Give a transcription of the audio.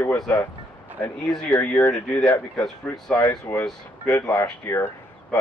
Was an easier year to do that because fruit size was good last year.